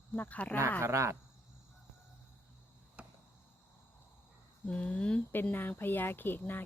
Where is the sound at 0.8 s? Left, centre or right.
Right.